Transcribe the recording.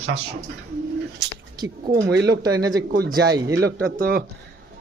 700। কি কম এই লোকটা এনে যে কই যাই, এই লোকটা তো।